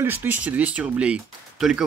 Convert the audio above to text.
лишь 1200 рублей. Только